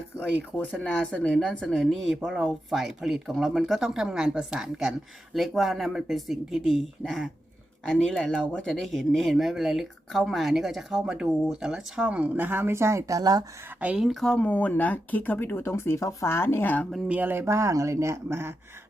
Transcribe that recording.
ไอ้โฆษณาเสนอนั่นเสนอนี่ เพราะเราฝ่ายผลิตของเรามันก็ต้องทำงานประสานกัน เล็กว่านะมันเป็นสิ่งที่ดีนะคะ อันนี้แหละเราก็จะได้เห็นนี่เห็นไหมเวลาเล็กเข้ามานี่ก็จะเข้ามาดูแต่ละช่องนะคะไม่ใช่แต่ละไอ้นี่ข้อมูลนะคลิกเข้าไปดูตรงสีฟ้าๆนี่ค่ะมันมีอะไรบ้างอะไรเนี่ยมา